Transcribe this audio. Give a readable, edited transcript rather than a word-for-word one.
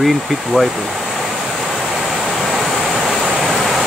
Green pit viper.